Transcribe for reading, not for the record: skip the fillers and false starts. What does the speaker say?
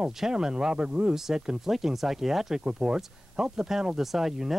Chairman Robert Roos said conflicting psychiatric reports helped the panel decide unanimously.